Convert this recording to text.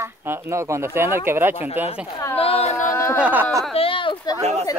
Ah, no, cuando sea en el quebracho, entonces. No, no, no, no, usted no se